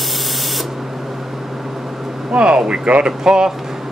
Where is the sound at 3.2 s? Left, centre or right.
Right.